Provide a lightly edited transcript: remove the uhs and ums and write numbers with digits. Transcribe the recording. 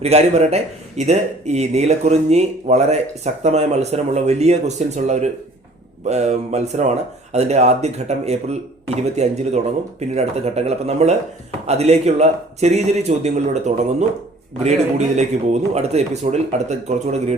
ഒരു കാര്യം പറയട്ടെ, ഇത് ഈ നീലക്കുറിഞ്ഞി വളരെ ശക്തമായ മത്സരമുള്ള വലിയ ക്വസ്റ്റ്യൻസ് ഉള്ള ഒരു മത്സരമാണ്. അതിന്റെ ആദ്യ ഘട്ടം ഏപ്രിൽ 25-ന് തുടങ്ങും. പിന്നീട് അടുത്ത ഘട്ടങ്ങൾ. അപ്പം നമ്മൾ അതിലേക്കുള്ള ചെറിയ ചെറിയ ചോദ്യങ്ങളിലൂടെ തുടങ്ങുന്നു, ഗ്രേഡ് കൂടിയതിലേക്ക് പോകുന്നു. അടുത്ത എപ്പിസോഡിൽ അടുത്ത കുറച്ചുകൂടെ ഗ്രേഡ്.